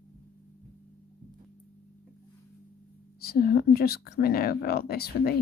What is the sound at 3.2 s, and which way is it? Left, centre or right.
Speech, left.